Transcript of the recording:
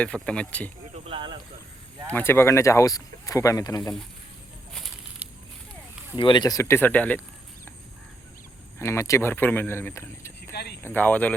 फक्त मच्छी मच्छी पकडण्याची हाऊस खूप आहे मित्रांनो त्यांना. दिवाळीच्या सुट्टीसाठी आलेत आणि मच्छी भरपूर मिळेल मित्रांनो याच्यात. गावाजवळ.